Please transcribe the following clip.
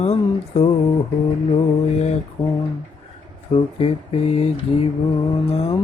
হলো এখন, তোকে পেয়ে জীবন।